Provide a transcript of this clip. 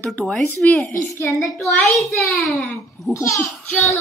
तो टॉयज भी है। इसके अंदर टॉयज हैं। चलो।